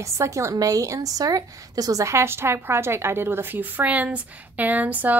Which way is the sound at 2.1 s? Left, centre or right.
Right.